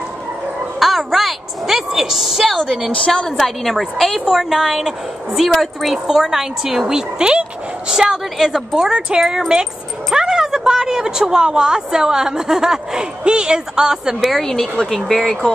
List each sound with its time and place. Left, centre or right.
0.7 s a sound: centre
2.5 s a woman's voice: centre
14.4 s a woman's voice: centre